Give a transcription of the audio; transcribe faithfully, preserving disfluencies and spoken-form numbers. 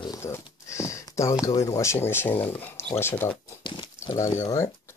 That will go in the washing machine and wash it up. So that'll be all right.